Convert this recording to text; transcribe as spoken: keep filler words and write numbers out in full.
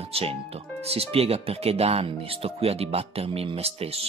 Cento. Si spiega perché da anni sto qui a dibattermi in me stesso.